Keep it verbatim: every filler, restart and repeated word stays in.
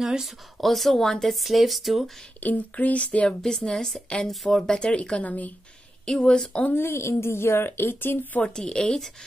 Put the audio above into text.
Also wanted slaves to increase their business and for better economy. It was only in the year eighteen forty-eight.